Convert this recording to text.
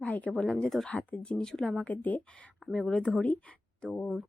ভাইকে বললাম যে তোর হাতের জিনিসগুলো আমাকে দে, আমি ওগুলো ধরি। তো।